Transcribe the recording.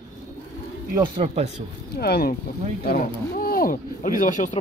I ostropesu. Nie no, to No i tyle, no. No, ale widzę właśnie ostro.